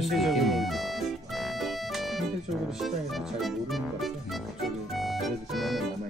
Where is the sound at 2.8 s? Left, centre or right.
Centre.